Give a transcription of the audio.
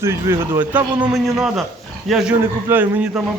Вигодувати. Та воно мені треба, я ж його не купляю, мені там.